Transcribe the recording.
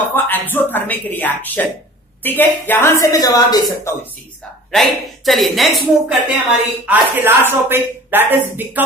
Of exothermic reaction. ठीक है, यहां से मैं जवाब दे सकता हूं इस चीज का, राइट। चलिए नेक्स्ट मूव करते हैं हमारी आज के last topic, that is.